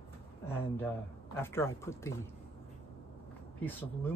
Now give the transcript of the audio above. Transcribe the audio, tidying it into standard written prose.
And after I put the piece of aluminum